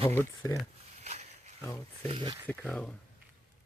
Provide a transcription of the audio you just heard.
А оце як цікаво.